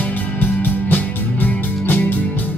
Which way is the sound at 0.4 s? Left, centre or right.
Left.